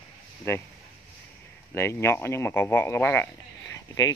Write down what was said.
Đây. Đấy, nhỏ nhưng mà có vỏ các bác ạ. Cái.